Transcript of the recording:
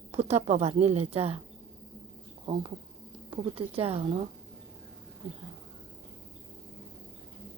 พุทธประวัตินี่แหละจ้า ของพระพุทธเจ้าเนาะ นี่ค่ะ